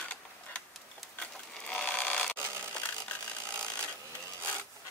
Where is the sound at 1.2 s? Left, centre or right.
Centre.